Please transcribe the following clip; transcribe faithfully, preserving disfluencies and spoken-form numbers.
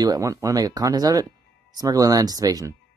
You want, want to make a contest out of it? Smirkle in anticipation.